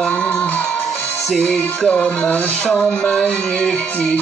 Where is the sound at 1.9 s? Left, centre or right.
Left.